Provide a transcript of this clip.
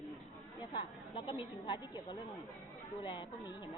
เนี่ยค่ะ แล้วก็มีสินค้าที่เกี่ยวกับเรื่องดูแลพวกนี้เห็นไหม